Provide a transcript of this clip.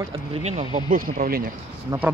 Одновременно в обоих направлениях. На